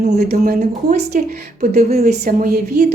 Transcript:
До мене в гості, подивилися моє відео.